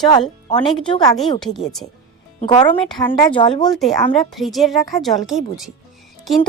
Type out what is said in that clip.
চল অনেক যুগ আগেই উঠে গিয়েছে। গরমে ঠান্ডা জল বলতে আমরা ফ্রিজের রাখা জলকেই বুঝি, কিন্তু।